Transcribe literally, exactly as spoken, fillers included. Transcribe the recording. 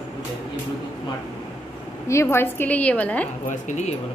ये Bluetooth smart. ये voice के लिए ये वाला है। वॉइस के लिए ये वाला।